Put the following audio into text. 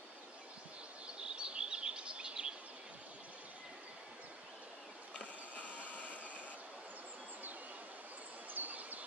(no speech)